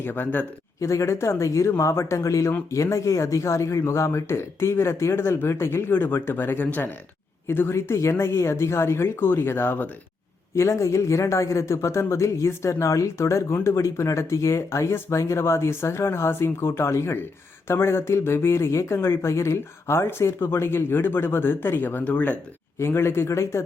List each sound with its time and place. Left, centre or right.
0.0 s speech: left
0.8 s a man's voice: left
7.4 s speech: left
10.5 s a man's voice: left
22.8 s speech: left